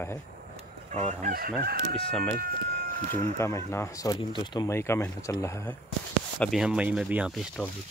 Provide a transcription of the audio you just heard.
है। और हम इसमें इस समय जून का महीना, सॉरी दोस्तों मई का महीना चल रहा है। अभी हम मई में भी यहाँ पे स्ट्रॉबेरी।